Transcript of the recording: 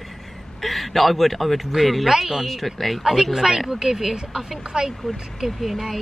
No, I would really love to go on Strictly. I think Craig would give you. I think Craig would give you an A.